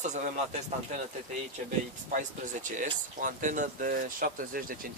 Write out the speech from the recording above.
Astăzi avem la test antenă TTI CBX14S, o antenă de 70 de cm.